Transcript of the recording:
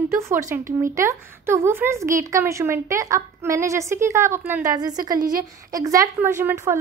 Into 4 centimetre. तो वो friends gate का मेजरमेंट है। आप मैंने जैसे कि कहा आप अपना अंदाजे से कर लीजिए, exact measurement follow.